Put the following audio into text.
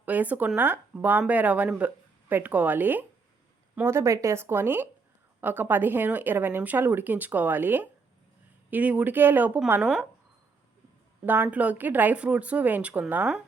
వేసుకున్న బాంబే రవ్వని పెట్టుకోవాలి. మూత పెట్టేసుకొని ఒక 15-20 నిమిషాలు ఉడికించుకోవాలి. ఇది ఉడికేలోపు మనం దాంట్లోకి డ్రై ఫ్రూట్స్ వేయించుకుందాం.